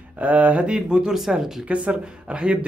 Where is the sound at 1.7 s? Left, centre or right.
Right.